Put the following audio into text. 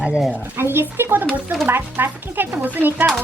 맞아요. 아니, 이게 스티커도 못 쓰고 마스킹 테이프도 못 쓰니까.